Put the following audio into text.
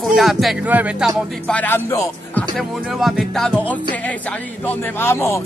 Una Tec 9 estamos disparando. Hacemos un nuevo atentado, 11 es ahí donde vamos.